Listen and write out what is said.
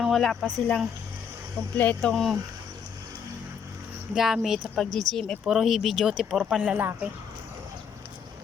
Wala pa silang kumpletong gamit sa pag-gym. Eh, puro heavy duty, puro panlalaki.